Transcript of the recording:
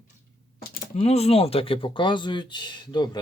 Ну, знов таки показують. Добре.